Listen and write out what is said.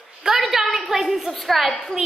Go to Dominic Plays and subscribe, please.